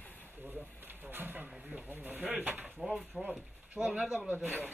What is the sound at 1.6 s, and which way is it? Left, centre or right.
Snake, right.